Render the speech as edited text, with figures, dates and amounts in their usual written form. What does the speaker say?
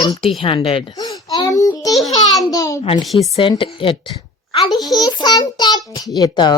Empty handed. Empty handed. And he sent yet. And he sent it. A.